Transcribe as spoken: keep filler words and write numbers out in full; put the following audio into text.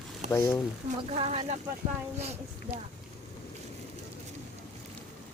Ba yun? Maghahanap pa tayo ng isda.